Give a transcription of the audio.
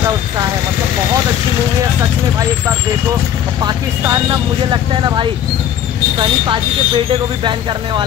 उत्साह है, मतलब बहुत अच्छी मूवी है सच में भाई, एक बार देखो। और पाकिस्तान ना मुझे लगता है ना भाई सनी पाजी के बेटे को भी बैन करने वाला।